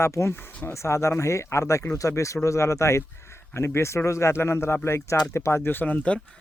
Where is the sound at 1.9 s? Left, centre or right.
Left.